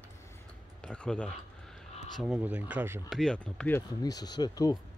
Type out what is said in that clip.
Tako da, samo mogu da im kažem, prijatno, prijatno, nisu sve tu.